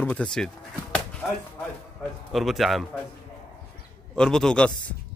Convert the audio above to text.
اربط يا سيدي، اربط يا عم، اربط وقص.